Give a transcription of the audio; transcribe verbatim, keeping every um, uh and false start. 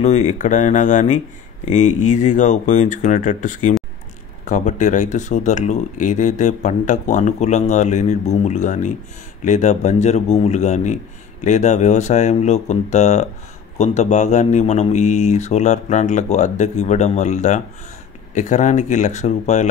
ఎక్కడైనా కానీ ఈజీగా ఉపయోగించుకునేటట్టు స్కీమ్. కాబట్టి రైతు సోదరులు ఏదైతే పంటకు అనుకూలంగా లేని భూములు కానీ, లేదా బంజరు భూములు కానీ, లేదా వ్యవసాయంలో కొంత కొంత భాగాన్ని మనం ఈ సోలార్ ప్లాంట్లకు అద్దెకు ఇవ్వడం వల్ల ఎకరానికి లక్ష రూపాయల.